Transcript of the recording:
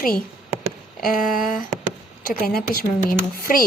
Free. Czekaj, napiszmy mu free.